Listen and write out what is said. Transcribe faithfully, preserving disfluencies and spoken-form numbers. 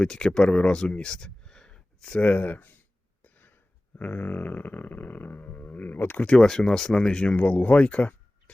Тільки перший раз у міст. Це е, открутилась у нас на нижньому валу гайка.